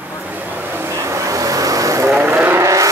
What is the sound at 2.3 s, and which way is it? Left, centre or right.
Vehicle, right.